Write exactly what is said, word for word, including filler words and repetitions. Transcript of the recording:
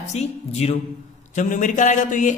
C zero. जब numerical आएगा तो ये।